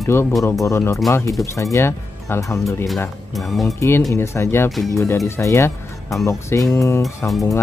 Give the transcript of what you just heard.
Hidup, boro-boro normal, hidup saja alhamdulillah. Nah, mungkin ini saja video dari saya, unboxing sambungan.